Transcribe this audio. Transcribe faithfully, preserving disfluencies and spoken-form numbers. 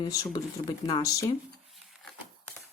Що будуть робити наші?